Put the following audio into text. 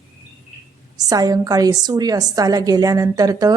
सायंकाळी सूर्य अस्ताला गेल्यानंतर तर.